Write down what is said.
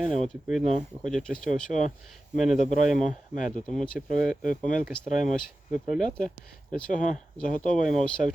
От, відповідно, виходячи з цього всього, ми не добираємо меду. Тому ці помилки стараємось виправляти. Для цього заготовуємо все.